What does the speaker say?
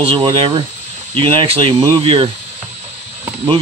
Or whatever, you can actually move your